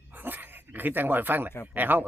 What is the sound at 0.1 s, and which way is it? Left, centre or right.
Dog, right.